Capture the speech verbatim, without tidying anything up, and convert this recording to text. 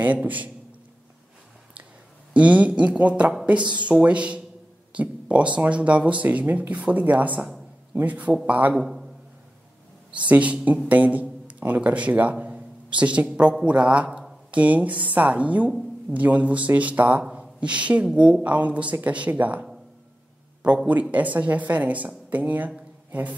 E encontrar pessoas que possam ajudar vocês, mesmo que for de graça, mesmo que for pago. Vocês entendem onde eu quero chegar? Vocês têm que procurar quem saiu de onde você está e chegou aonde você quer chegar. Procure essas referências, tenha